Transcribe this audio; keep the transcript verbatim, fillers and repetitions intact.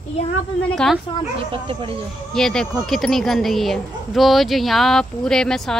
यहाँ पे मैंने कहाँ? कल सांप देखा। ये पत्ते पड़े जो। ये देखो कितनी गंदगी है, रोज यहाँ पूरे में सारे।